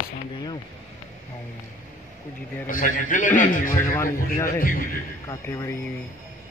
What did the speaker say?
اسان به آهيون ۽ ڪجهه ئي دير ۾ اسان جي دل اڃا ٿي سگهي ٿو خوش نه ٿي هجي. ڪاٿي وري.